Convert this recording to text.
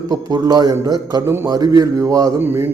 பொருளா என்ற கடும் அறிவியல் விவாதம் மீண்டும்.